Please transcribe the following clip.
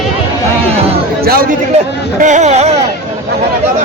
जाऊ दे तिकडे.